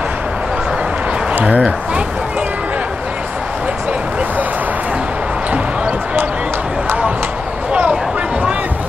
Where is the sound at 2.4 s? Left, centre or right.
Right.